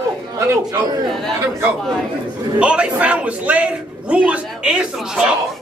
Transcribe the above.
Let him go. Let him go. All they found was lead, rulers, and some chalk.